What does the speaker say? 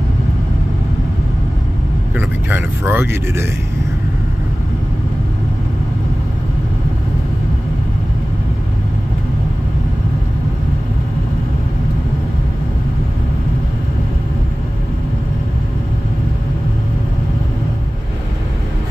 Gonna be kind of froggy today.